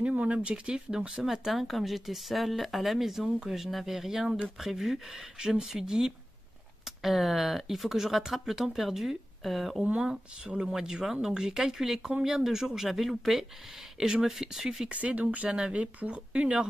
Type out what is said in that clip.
Mon objectif, donc ce matin, comme j'étais seule à la maison, que je n'avais rien de prévu, je me suis dit il faut que je rattrape le temps perdu au moins sur le mois de juin. Donc j'ai calculé combien de jours j'avais loupé et je me suis fixée, donc j'en avais pour 1h.